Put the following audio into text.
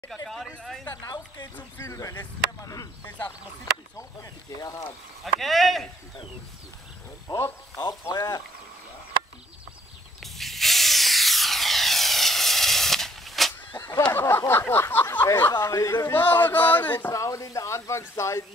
Gagarin ein. Dann aufgeht zum Filmen. Das ist ja mal, das sagt man sieht nicht hochgeht. Gerhard. Okay. Hopp, hopp, Feuer. Ey, das ist ja wie bei meiner Frauen in der Anfangszeit.